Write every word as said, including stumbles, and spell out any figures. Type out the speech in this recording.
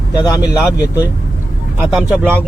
त्याचा आम्ही लाभ घेतोय. आता आमच्या ब्लॉग.